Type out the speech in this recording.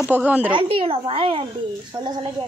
புகை வந்துடும். ஆண்டி இவ்வளோ பாருங்க ஆண்டி, சொல்ல சொல்ல.